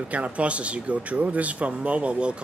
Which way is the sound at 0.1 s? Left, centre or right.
Right.